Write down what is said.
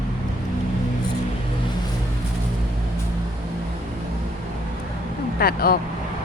ต้องตัดออก